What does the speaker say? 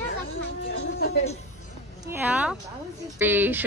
Yeah. We should.